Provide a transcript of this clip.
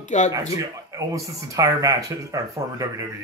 Actually, almost this entire match is our former WWE.